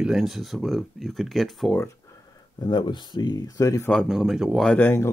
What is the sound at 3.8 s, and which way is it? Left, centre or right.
Speech, centre.